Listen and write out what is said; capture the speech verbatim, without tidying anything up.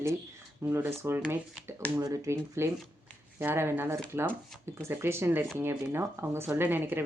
உங்களோட சோல்மேட், உங்களோட twin flame, யாராக வேணாலும் இருக்கலாம். இப்போ செப்ரேஷனில் இருக்கீங்க அப்படின்னா அவங்க சொல்ல நினைக்கிற.